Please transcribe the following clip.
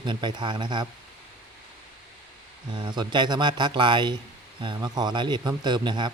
เงินปลายทางนะครับ สนใจสามารถทักไลน์ มาขอรายละเอียดเพิ่มเติมนะครับ